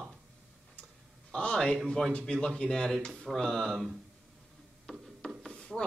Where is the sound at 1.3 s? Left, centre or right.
Centre.